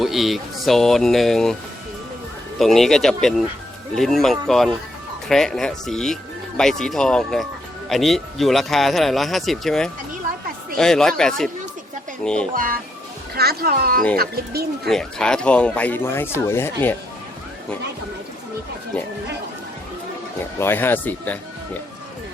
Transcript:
อีกโซนหนึ่ง ตรงนี้ก็จะเป็นลิ้นมังกรแคระนะฮะสีใบสีทองนะ อันนี้อยู่ราคาเท่าไหร่150ใช่ไหม อันนี้180 เอ้ย180 150จะเป็น นี่ ตัวคล้าทอง นี่ กับริบบิ้นค่ะ เนี่ยขาทองใบไม้สวยฮะเนี่ย ได้กับไม้ทุกชนิดค่ะ เนี่ย ชมได้ เนี่ย150นะเนี่ย